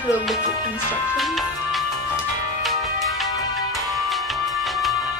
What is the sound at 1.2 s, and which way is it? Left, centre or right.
Music, centre.